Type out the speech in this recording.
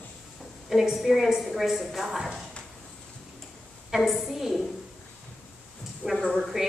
And experience the grace of God. And see, remember, we're created.